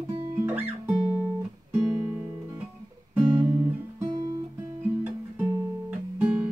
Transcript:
(no speech)